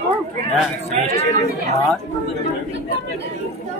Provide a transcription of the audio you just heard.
मैं सुरेश कुमार।